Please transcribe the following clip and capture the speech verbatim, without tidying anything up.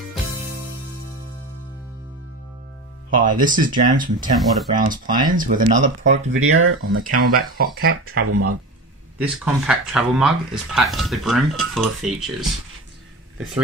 Hi, this is James from Tent World at Browns Plains with another product video on the CamelBak HotCap Travel Mug. This compact travel mug is packed to the brim full of features. The three